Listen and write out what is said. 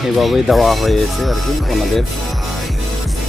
এভাবেই দেওয়া হয়েছে আর কি ওনাদের।